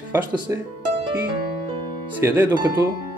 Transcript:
Хваща се и се яде, докато